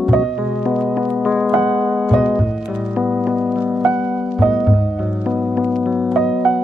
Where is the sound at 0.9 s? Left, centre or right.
Right; by 2.4 s centre.